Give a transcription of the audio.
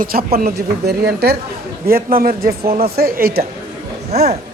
56 GB ভেরিয়েন্টের ভিয়েতনামের যে ফোন আছে এইটা, হ্যাঁ।